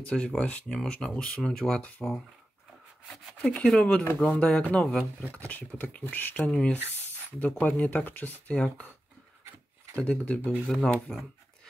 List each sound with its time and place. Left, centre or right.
0.0 s speech: centre
3.4 s speech: centre
7.3 s speech: left
8.5 s speech: centre
9.9 s speech: centre
10.7 s speech: centre